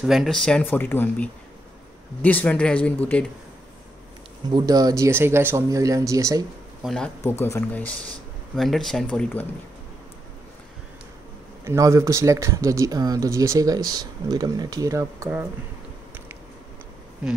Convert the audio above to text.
Vendor 742 MB. This vendor has been boot the GSI guys, on MIUI 11 GSI on our Poco F1 guys. Vendor 742 MB. Now we have to select the GSI guys. Wait a minute, ये रहा आपका।